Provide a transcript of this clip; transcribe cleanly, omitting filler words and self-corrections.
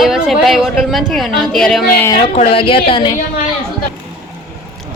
છે ભાઈ હોટલમાંથી અને અત્યારે અમે રખડવા ગયા હતા ને.